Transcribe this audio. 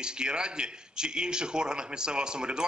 Міській раді чи інших органах місцевого самоврядування.